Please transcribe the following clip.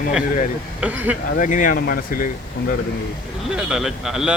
പറഞ്ഞൊരു കാര്യം അതെങ്ങനെയാണ് മനസ്സിൽ കൊണ്ടുനടക്കുന്നത്? ഇല്ല ചേട്ടാ, ലൈക്ക് നല്ല.